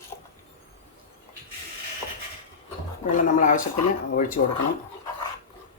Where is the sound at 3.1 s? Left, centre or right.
Left.